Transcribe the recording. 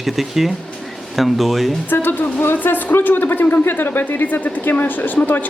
Такі, там дої. Це тут це скручувати, потім конфети робити і різати такими шматочками.